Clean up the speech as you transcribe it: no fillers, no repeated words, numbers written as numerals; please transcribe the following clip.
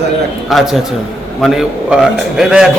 আচ্ছা আচ্ছা, মানে এটা।